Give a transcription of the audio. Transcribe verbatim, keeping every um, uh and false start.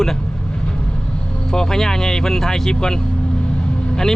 นะ พอพญาใหญ่เพิ่นถ่ายคลิปก่อน อันนี้